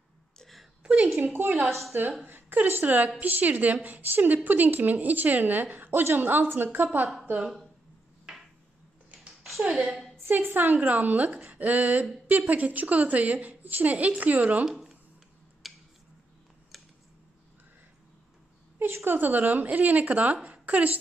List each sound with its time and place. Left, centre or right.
0.4 s whimper: centre
0.8 s a sound: right
1.2 s a woman's voice: right
9.4 s a sound: centre
9.7 s a woman's voice: centre
10.3 s a woman's voice: right
15.6 s tick-tock: centre
19.0 s a woman's voice: right